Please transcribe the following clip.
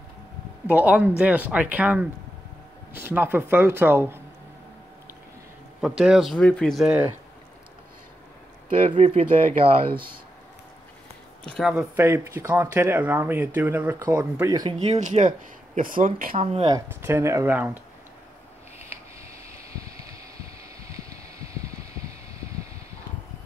But on this, I can snap a photo. But there's Rupee there. There's Rupee there, guys. Just gonna have a vape. You can't turn it around when you're doing a recording, but you can use your front camera to turn it around.